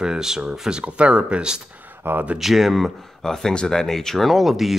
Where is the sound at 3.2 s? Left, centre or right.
Centre.